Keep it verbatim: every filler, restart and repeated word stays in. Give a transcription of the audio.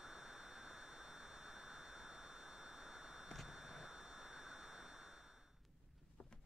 (no speech)